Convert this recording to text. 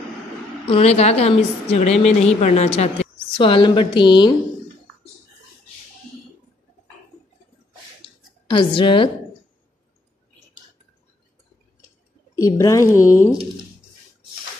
उन्होंने कहा कि हम इस झगड़े में नहीं पड़ना चाहते। सवाल नंबर 3, हज़रत इब्राहीम।